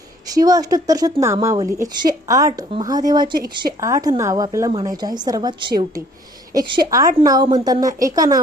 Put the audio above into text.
शिव अष्टोत्तरशत नामावली 108, महादेवाचे 108 नावं आपल्याला म्हणायचे आहे. सर्वात शेवटी 108 नावं म्हणताना एका नाव.